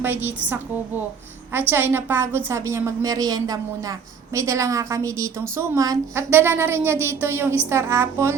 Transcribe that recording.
Dito sa kubo. At siya ay napagod, sabi niya magmerienda muna. May dala nga kami ditong suman at dala na rin niya dito yung star apple.